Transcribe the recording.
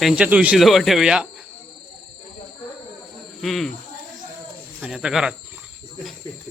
त्यांच्या तुळशीजवळ ठेवूया. आणि आता घरात.